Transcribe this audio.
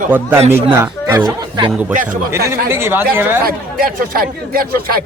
পদ্মা, মেঘনা আৰু বঙ্গোপসাগর। 160, 160, 160।